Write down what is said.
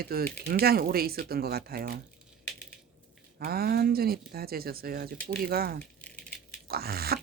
또 굉장히 오래 있었던 것 같아요. 완전히 다져졌어요. 아주 뿌리가 꽉.